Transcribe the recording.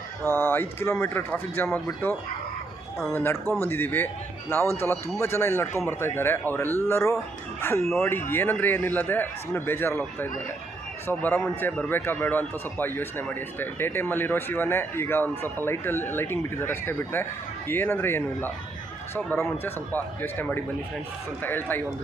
5 kilometre traffic jam ಆಗಿಬಿಟ್ಟು ನಡ್ಕೊಂಡು ಬಂದಿದ್ದೀವಿ. ನಾವಂತಲ್ಲ, ತುಂಬ ಜನ ಇಲ್ಲಿ ನಡ್ಕೊಂಡು ಬರ್ತಾ ಇದ್ದಾರೆ. ಅವರೆಲ್ಲರೂ ಅಲ್ಲಿ ನೋಡಿ ಏನಂದರೆ ಏನಿಲ್ಲದೆ ಸುಮ್ಮನೆ ಬೇಜಾರಲ್ಲಿ ಹೋಗ್ತಾ ಇದ್ದಾರೆ. ಸೊ ಬರೋ ಮುಂಚೆ ಬರಬೇಕಾ ಬೇಡ ಅಂತ ಸ್ವಲ್ಪ ಯೋಚನೆ ಮಾಡಿ ಅಷ್ಟೇ. ಡೇ ಟೈಮಲ್ಲಿರೋ ಶಿವನೇ ಈಗ ಒಂದು ಸ್ವಲ್ಪ ಲೈಟಿಂಗ್ ಬಿಟ್ಟಿದ್ದಾರೆ ಅಷ್ಟೇ, ಬಿಟ್ಟರೆ ಏನಂದರೆ ಏನೂ ಇಲ್ಲ. ಸೊ ಬರೋ ಮುಂಚೆ ಸ್ವಲ್ಪ ಯೋಚನೆ ಮಾಡಿ ಬನ್ನಿ ಫ್ರೆಂಡ್ಸ್ ಅಂತ ಹೇಳ್ತಾ ಈ ಒಂದು.